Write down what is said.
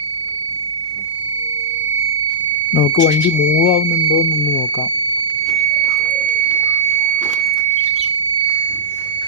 നമുക്ക് വണ്ടി മൂവ് ആവുന്നുണ്ടോ എന്നൊന്ന് നോക്കാം.